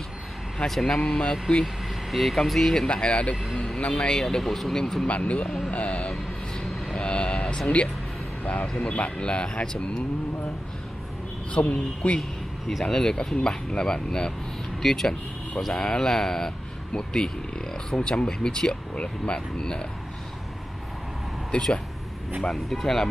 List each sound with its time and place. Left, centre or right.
0.7 s speech: centre
1.6 s speech: centre
2.9 s speech: left
3.5 s music: centre
3.8 s speech: left
5.0 s speech: left
5.7 s vehicle: left
8.5 s speech: left
11.5 s speech: left
12.2 s a sound: centre
12.8 s speech: centre
21.5 s speech: centre